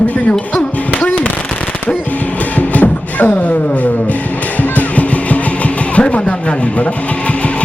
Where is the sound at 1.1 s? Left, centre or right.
Left.